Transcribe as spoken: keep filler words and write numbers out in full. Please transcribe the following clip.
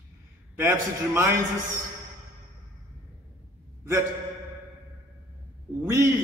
Perhaps it reminds us that we